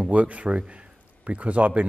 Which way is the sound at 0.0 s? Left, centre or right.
Right.